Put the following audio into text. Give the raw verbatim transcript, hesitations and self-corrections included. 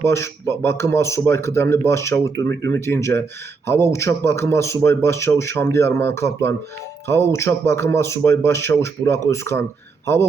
Baş, Bakım Astsubay Kıdemli Başçavuş Ümit, Ümit İnce, Hava Uçak Bakım Astsubay Başçavuş Hamdi Armağan Kaplan, Hava Uçak Bakım Astsubay Başçavuş Burak Özkan, Hava